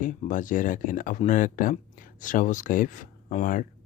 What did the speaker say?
বাজিয়ে রাখেন। আপনার একটা সাবস্ক্রাইব আমার।